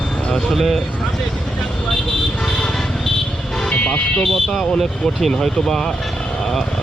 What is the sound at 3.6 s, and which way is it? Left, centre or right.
Vehicle, left.